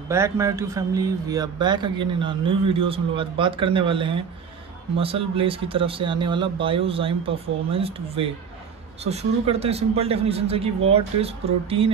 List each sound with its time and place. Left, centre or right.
0.1 s a man's voice: centre